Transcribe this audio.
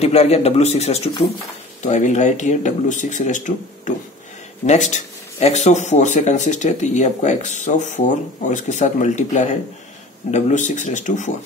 Multiplier किया W6 raise to 2, तो I will write here W6 raise to 2। Next x of 4 से consist है, तो ये आपका x of 4 और इसके साथ मल्टीप्लायर है W6 raise to 4।